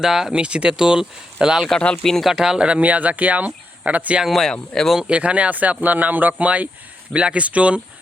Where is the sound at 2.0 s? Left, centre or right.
Centre.